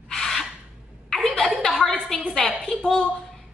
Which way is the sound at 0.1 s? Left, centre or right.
Centre.